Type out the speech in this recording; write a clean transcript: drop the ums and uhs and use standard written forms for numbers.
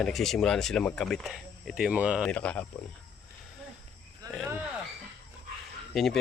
Nagsisimula na sila magkabit. Ito yung mga nila kahapon. Ayan. Yan yung